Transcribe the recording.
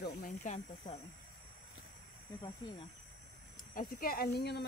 Pero me encanta, ¿saben? Me fascina. Así que al niño no me